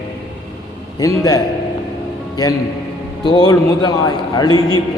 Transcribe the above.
இந்த என் தோல் முதலாய் அழுகி.